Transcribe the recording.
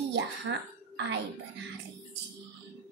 यहाँ आई बना लीजिए।